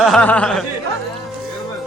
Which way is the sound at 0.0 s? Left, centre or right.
Centre.